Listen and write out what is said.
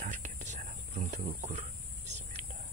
Target di sana belum terukur. Bismillah.